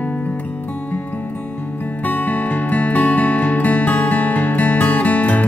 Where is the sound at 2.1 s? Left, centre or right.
Left.